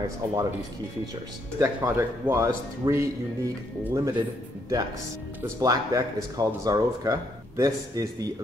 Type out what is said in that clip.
A lot of these key features. This deck project was three unique limited decks. This black deck is called Zharovka. This is the